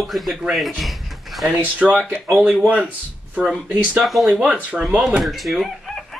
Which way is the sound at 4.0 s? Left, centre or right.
Centre.